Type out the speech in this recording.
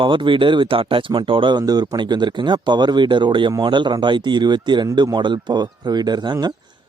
Power வீடர் with அட்டாச்மெண்ட்டோட வந்து விற்பனைக்கு வந்திருக்குங்க. பவர் வீடருடைய model 2022 model power வீடர் தாங்க.